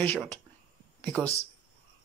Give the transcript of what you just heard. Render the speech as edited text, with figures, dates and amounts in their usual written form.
Measured, because.